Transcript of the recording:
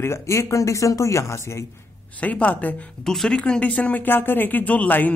एक कंडीशन तो यहां से आई, सही बात है। दूसरी कंडीशन में क्या करें कि जो लाइन